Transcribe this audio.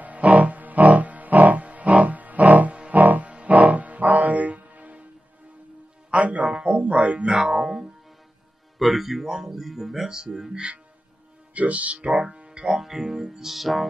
Hi. I'm not home right now, but if you want to leave a message, just start talking at the sound.